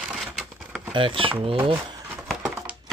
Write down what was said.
actual.